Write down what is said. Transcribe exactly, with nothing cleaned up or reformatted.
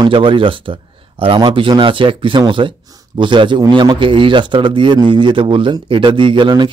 যাবারই রাস্তা। আর আমার পিছনে আছে এক পিসেমশাই বসে আছে, উনি আমাকে এই রাস্তাটা দিয়ে নিয়ে যেতে বললেন, এটা দিয়ে গেলে নাকি।